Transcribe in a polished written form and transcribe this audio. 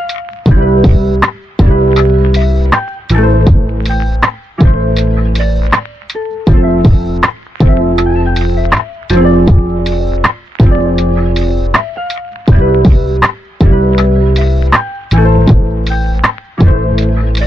(no speech)